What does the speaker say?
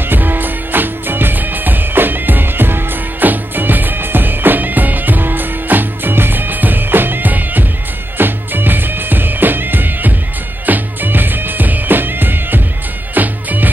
(no speech)